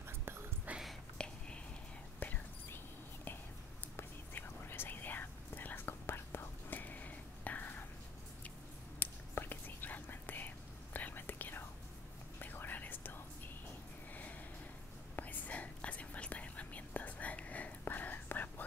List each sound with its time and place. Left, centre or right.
0.0 s whispering: right
0.7 s whispering: right
1.1 s a sound: centre
2.1 s whispering: left
3.9 s whispering: left
6.8 s whispering: left
9.0 s whispering: left
15.1 s whispering: left